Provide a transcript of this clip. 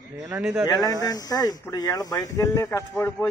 నేననేది అదే. ఏంటంటే ఇప్పుడు వీళ్ళు బయటికి వెళ్ళి కష్టపడిపోయి.